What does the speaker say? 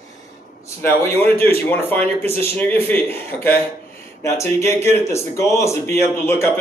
So now what you want to do is you want to find your position of your feet, okay? Now, until you get good at this, the goal is to be able to look up